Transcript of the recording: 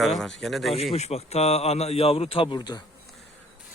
Arılar. Gene de iyi. Açmış bak, ta ana yavru ta burada.